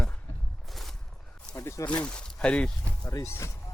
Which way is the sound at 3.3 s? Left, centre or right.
Left.